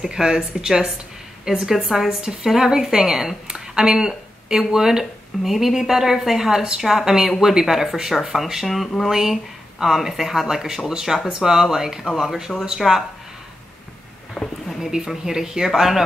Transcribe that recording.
Because it just is a good size to fit everything in. I mean, it would maybe be better if they had a strap. I mean, it would be better for sure functionally if they had like a shoulder strap as well, like a longer shoulder strap, like maybe from here to here, but I don't know.